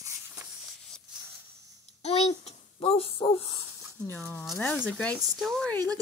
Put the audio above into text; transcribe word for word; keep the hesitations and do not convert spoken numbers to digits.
Oink. Woof, woof. No, that was a great story. Look.